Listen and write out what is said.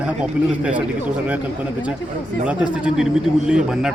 हा पॉप्युलरच त्यासाठी की तो सगळ्या कल्पना त्याच्या मुळातच त्याची निर्मिती मूल्य ही भन्नाट.